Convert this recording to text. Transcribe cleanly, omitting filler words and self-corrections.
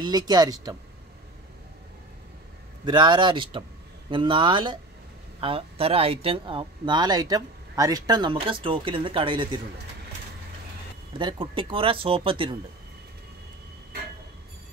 നെല്ലിക്ക അരിഷ്ടം, ദ്രാരാരിഷ്ടം, ഇങ്ങനെ നാല് തരം ഐറ്റം, നാല് ഐറ്റം അരിഷ്ടം നമുക്ക് സ്റ്റോക്കിൽ നിന്ന് കടയിലെത്തിയിട്ടുണ്ട്. അടുത്ത കുട്ടിക്കൂറ സോപ്പ് എത്തിയിട്ടുണ്ട്.